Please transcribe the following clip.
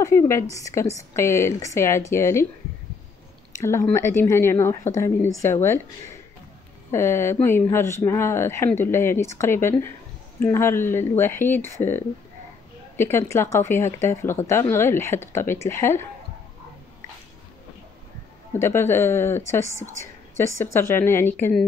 صافي من بعد كنسقي القصيعه ديالي، اللهم ادمها نعمه واحفظها من الزوال. المهم نهار الجمعة الحمد لله، يعني تقريبا النهار الوحيد اللي كنتلاقاو فيه هكذا في الغداء من غير الحد بطبيعة الحال. ودابا حتى السبت رجعنا يعني.